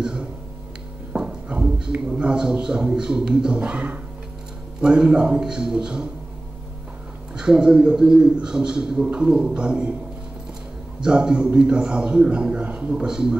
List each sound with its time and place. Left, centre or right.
0.0 s a sound: centre
1.1 s a man's voice: centre
7.3 s a man's voice: centre
11.0 s a man's voice: centre